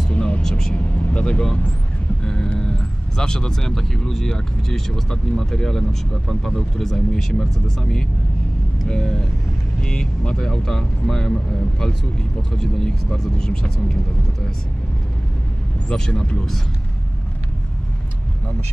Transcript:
Na odczep się. Dlatego zawsze doceniam takich ludzi, jak widzieliście w ostatnim materiale, na przykład pan Paweł, który zajmuje się Mercedesami i ma te auta w małym palcu i podchodzi do nich z bardzo dużym szacunkiem, dlatego to jest zawsze na plus. No, musimy.